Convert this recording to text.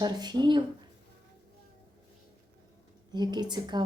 Шарфів. Який цікавий.